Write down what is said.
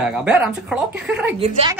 अबे आराम से खड़ा हो, क्या कर रहा है, गिर जाएगा।